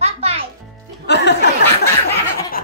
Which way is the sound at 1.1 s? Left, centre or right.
Left.